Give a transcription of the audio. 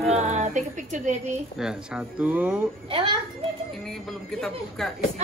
Take a picture, Daddy. Ya, satu. Ella, ini belum kita buka isinya.